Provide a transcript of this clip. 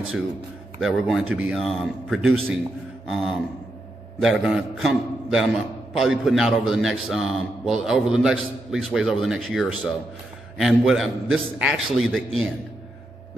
To be producing, that are going to come, that I'm probably putting out over the next, well, over the next, least ways over the next year or so. And what this is actually the end.